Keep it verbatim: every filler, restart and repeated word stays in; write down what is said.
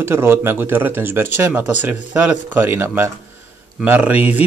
Wrote، ما قلت written. جبر چه؟ ما تصريف الثالث بكارينا، ما ما الريفي.